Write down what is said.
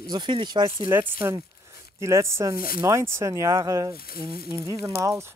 Soviel ich weiß, die letzten 19 Jahre in diesem Haus.